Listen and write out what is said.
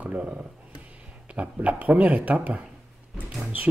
La première étape. Ensuite,